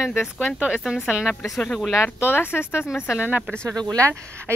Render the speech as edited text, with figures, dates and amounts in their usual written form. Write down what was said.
En descuento, estas me salen a precio regular. Todas estas me salen a precio regular. Hay